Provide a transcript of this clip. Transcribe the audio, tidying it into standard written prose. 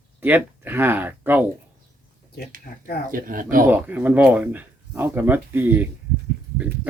759 759 759 มันบอกนะ มันบอกนะ เอาก็มาตีเป็น